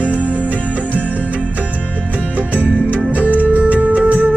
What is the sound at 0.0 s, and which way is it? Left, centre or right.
Music, right.